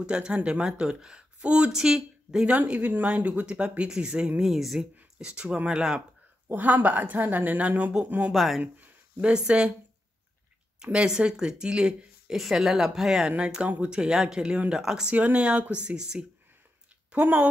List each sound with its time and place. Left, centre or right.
0.0 s speech: centre
1.7 s speech: centre
2.6 s speech: right; by 4.3 s centre
4.4 s speech: centre
5.2 s speech: centre
6.5 s speech: right
8.3 s speech: centre
8.8 s a sound: right
9.3 s speech: centre
10.8 s speech: centre
13.4 s speech: right
15.1 s speech: right
17.1 s speech: right